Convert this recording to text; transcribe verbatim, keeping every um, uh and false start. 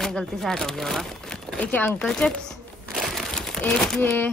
गलती से ऐड हो गया होगा। एक ये अंकल चिप्स, एक ये।